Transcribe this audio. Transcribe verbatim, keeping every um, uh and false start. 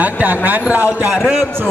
หลังจากนั้นเราจะเริ่มสู่